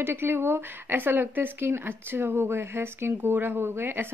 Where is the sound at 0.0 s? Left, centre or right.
Right.